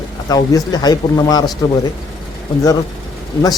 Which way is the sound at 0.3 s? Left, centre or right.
Centre.